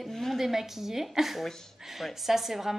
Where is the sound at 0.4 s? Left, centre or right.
Centre.